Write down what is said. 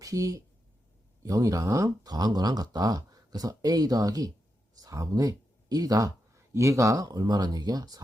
P0이랑 더한 거랑 같다. 그래서 A 더하기 4분의 1이다. 얘가 얼마란 얘기야?